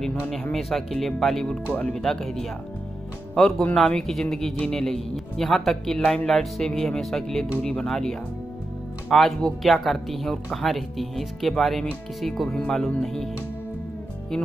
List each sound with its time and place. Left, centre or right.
0.5 s speech: centre
1.7 s speech: left
2.0 s speech: centre